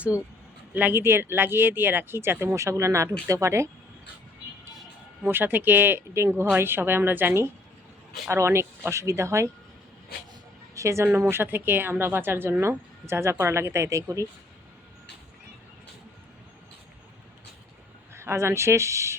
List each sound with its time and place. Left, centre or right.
0.7 s speech: right
5.2 s speech: right
8.3 s speech: right
10.8 s speech: right
18.1 s speech: right